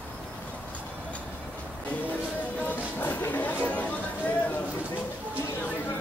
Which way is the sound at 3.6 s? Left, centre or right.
Centre.